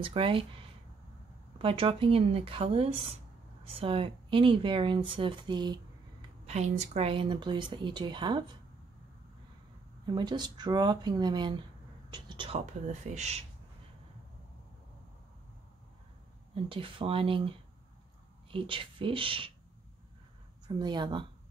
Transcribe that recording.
Grey by dropping in the colours, so any variants of the Payne's Grey and the blues that you do have, and we're just dropping them in to the top of the fish and defining each fish from the other.